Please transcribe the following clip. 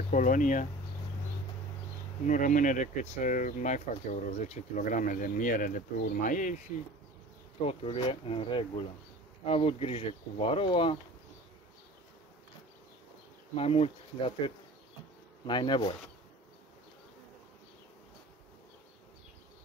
Colonie. Nu rămâne decât să mai fac eu vreo 10 kg de miere de pe urma ei și totul e în regulă. A avut grijă cu varoa, mai mult de atât n-ai nevoie.